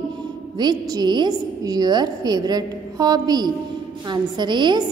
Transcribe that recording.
Which is your favorite hobby? Answer is.